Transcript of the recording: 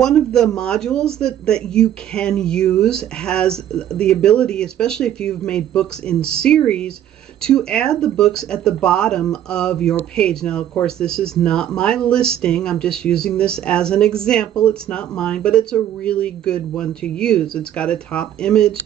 One of the modules that you can use has the ability, especially if you've made books in series, to add the books at the bottom of your page. Now, of course, this is not my listing. I'm just using this as an example. It's not mine, but it's a really good one to use. It's got a top image.